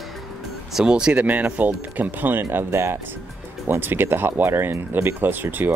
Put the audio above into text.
So we'll see the manifold component of that once we get the hot water in. It'll be closer to